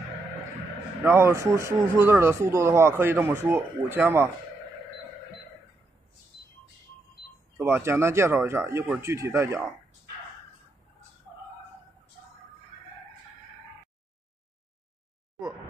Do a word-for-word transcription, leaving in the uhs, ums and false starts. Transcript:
然后输输数字的速度的话，可以这么输五千吧，是吧？简单介绍一下，一会儿具体再讲。